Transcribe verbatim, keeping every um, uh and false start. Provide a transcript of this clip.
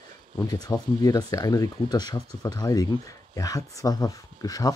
Und jetzt hoffen wir, dass der eine Rekrut das schafft zu verteidigen. Er hat zwar geschafft,